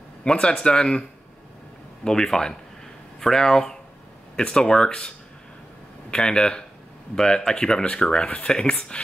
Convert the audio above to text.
Once that's done, we'll be fine. For now, it still works, kinda, but I keep having to screw around with things.